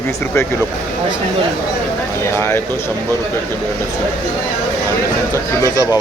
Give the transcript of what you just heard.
20 रुपये किलो. हा 100 रुपये. आणि हा आहे तो 100 रुपये किलो आहे लसूण. हा लसूणचा किलोचा भाव.